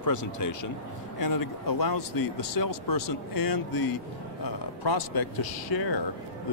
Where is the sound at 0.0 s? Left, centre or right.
Left.